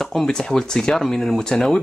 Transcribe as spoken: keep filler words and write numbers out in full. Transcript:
تقوم بتحويل التيار من المتناوب.